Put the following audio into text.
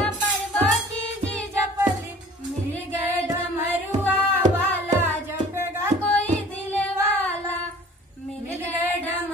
पार्वती जी जपली, मिल गए डमरुआ वाला, जपेगा कोई दिल वाला, मिल गए।